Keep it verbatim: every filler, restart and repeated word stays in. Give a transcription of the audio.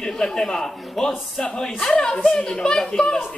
Ütleb tema. Ossa poiss. Ära Ja siin on ka kindlasti.